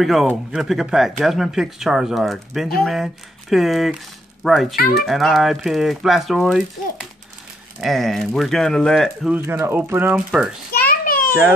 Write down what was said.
We go. We're gonna pick a pack. Jasmine picks Charizard. Benjamin picks Raichu. And I pick Blastoise. And we're gonna let who's gonna open them first? Jasmine.